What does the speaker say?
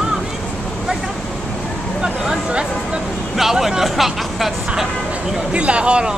About to undress and stuff. No, I wasn't. You know, He like, hold on.